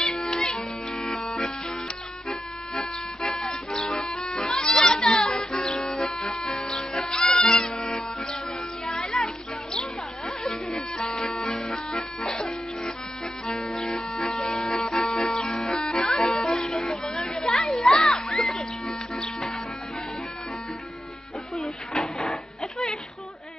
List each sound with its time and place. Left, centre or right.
0.0 s music: centre
4.6 s children playing: left
4.9 s music: centre
14.1 s music: centre
21.5 s a sound: centre